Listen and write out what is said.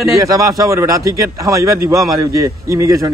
একটা ব্যবসা করবে বেটা, টিকিট হামাইবা দিব আমারে ওই যে ইমিগ্রেশন।